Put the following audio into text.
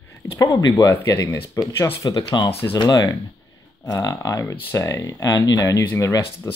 It's probably worth getting this book just for the classes alone, I would say, and you know, and using the rest of the